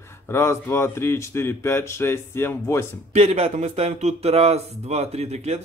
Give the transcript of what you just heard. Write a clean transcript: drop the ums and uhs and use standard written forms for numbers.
Раз, два, три, четыре, пять, шесть, семь, восемь. Теперь, ребята, мы ставим тут раз, два, три, три клеточки.